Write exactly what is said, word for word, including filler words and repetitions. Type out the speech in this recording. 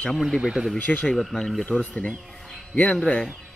ಚಾಮುಂಡಿ ಬೆಟ್ಟದ ವಿಶೇಷ ಇವತ್ತು ನಾನು ನಿಮಗೆ ತೋರಿಸ್ತೀನಿ. ಏನಂದರೆ